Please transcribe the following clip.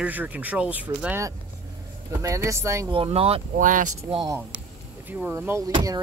Here's your controls for that. But man, this thing will not last long. If you were remotely interested.